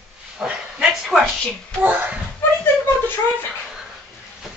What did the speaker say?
Next question. What do you think about the traffic?